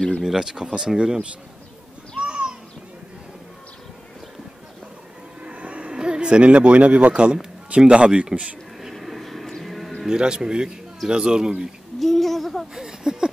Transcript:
Gibi Miraç, kafasını görüyor musun? Görüyorum. Seninle boyuna bir bakalım. Kim daha büyükmüş? Miraç mı büyük, dinozor mu büyük? Dinozor.